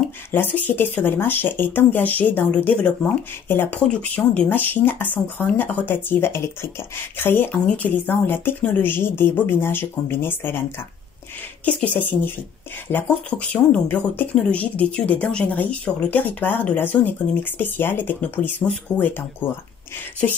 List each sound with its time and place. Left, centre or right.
0.3 s speech: left
3.4 s speech: left
4.1 s speech: left
7.6 s a woman's voice: centre
7.9 s speech: left
11.6 s a woman's voice: left
13.3 s a woman's voice: left
16.2 s speech: left